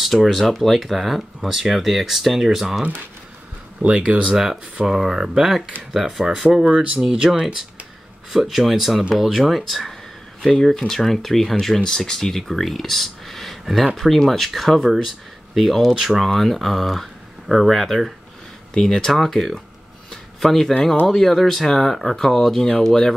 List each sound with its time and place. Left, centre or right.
0.0 s speech: centre
3.8 s speech: right; by 6.7 s centre
6.7 s speech: right
7.0 s speech: centre
20.1 s a sound: centre
21.1 s speech: centre